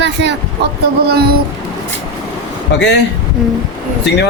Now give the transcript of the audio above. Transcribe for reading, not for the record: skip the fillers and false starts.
মাছের অত বড় মুখ। ওকে, চিংড়ি।